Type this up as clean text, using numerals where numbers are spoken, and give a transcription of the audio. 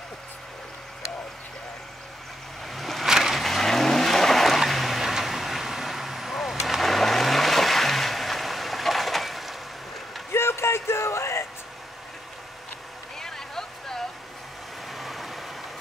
You can do it! Man, I hope so.